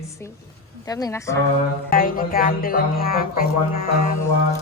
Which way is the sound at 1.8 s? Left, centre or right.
Left.